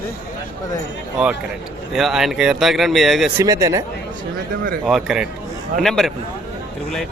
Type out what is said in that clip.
15. Okay, right. ఆయనకి దగ్గర మీ సిమేతేనా? మరి. Okay, right. Number ఎప్పుడు? 888.